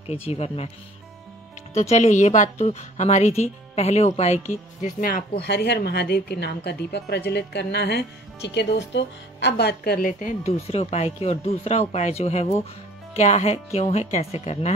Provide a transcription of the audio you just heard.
आपके जीवन में। तो चलिए, ये बात तो हमारी थी पहले उपाय की, जिसमें आपको हरिहर महादेव के नाम का दीपक प्रज्वलित करना है। ठीक है दोस्तों, अब बात कर लेते हैं दूसरे उपाय की। और दूसरा उपाय जो है वो क्या है, क्यों है, कैसे करना है।